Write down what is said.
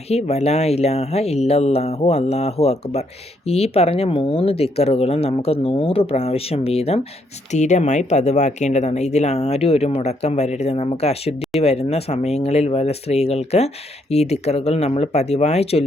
വലാ ഇലാഹ ഇല്ലല്ലാഹു അല്ലാഹു അക്ബർ. ഈ പറഞ്ഞ 3 ദിക്കറുകളും നമുക്ക് 100 പ്രാവശ്യം വീതം സ്ഥിരമായി പതിവാക്കേണ്ടതാണ്. ഇതിലാരും ഒരു മുടക്കം വരരുത്. നമുക്ക് അശുദ്ധി വരുന്ന സമയങ്ങളിൽ വരെ സ്ത്രീകൾക്ക് ഈ ദിക്കറുകൾ നമ്മൾ പതിവായി ചൊല്ലി.